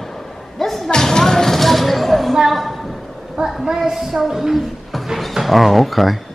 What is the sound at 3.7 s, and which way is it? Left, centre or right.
A woman's voice, centre.